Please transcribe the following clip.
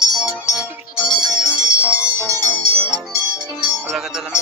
Hola, ¿qué tal, amigos?